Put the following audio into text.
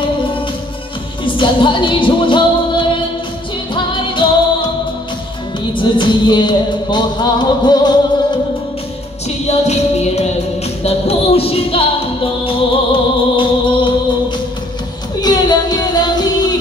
想看你出丑的人却太多，你自己也不好过，却要听别人的故事感动。月亮，月亮，你。